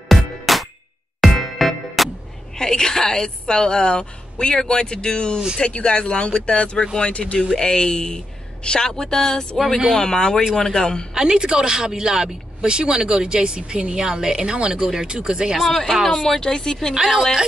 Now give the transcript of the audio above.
Hey guys, so we are going to take you guys along with us. We're going to do a shop with us. Where are we going, Mom? Where you want to go? I need to go to Hobby Lobby, but she want to go to JCPenney Outlet, and I want to go there too because they have some Mama, ain't no more JCPenney Outlet.